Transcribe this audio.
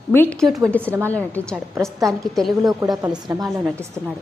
Meet cute వంటి సినిమాల్లో నటించాడు. ప్రస్తుతానికి తెలుగులో కూడా పలు సినిమాల్లో నటిస్తున్నాడు.